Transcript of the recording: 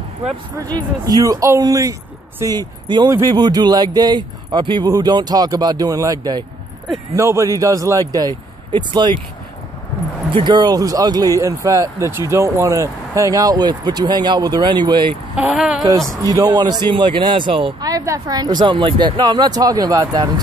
Reps for Jesus. You only see, the only people who do leg day are people who don't talk about doing leg day. Nobody does leg day. It's like the girl who's ugly and fat that you don't want to hang out with, but you hang out with her anyway because you don't want to seem like an asshole. I have that friend. Or something like that. No, I'm not talking about that. I'm